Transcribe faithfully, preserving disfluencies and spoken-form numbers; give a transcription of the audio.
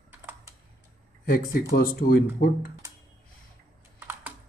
X equals to input.